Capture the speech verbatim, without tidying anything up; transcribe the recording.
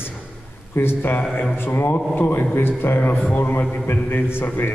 Questo è un suo motto e questa è una forma di bellezza vera.